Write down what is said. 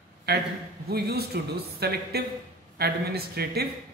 Who used to do selective administrative